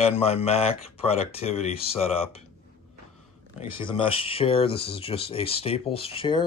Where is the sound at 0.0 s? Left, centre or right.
Centre.